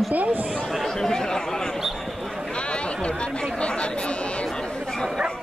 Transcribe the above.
Tes.